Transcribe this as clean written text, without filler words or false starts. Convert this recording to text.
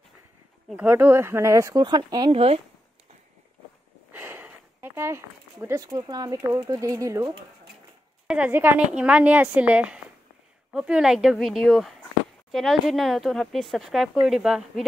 ঘৰটো মানে স্কুলখন এণ্ড হয়। এনেকৈ গোটেই স্কুলখনৰ আমি ট'ৰটো দি দিলোঁ। আজিৰ কাৰণে ইমানেই আছিলে। Hope you like the video. Channel যদি নতুন হয়, প্লিজ ছাবস্ক্ৰাইব কৰি দিবা। ভিডিঅ'।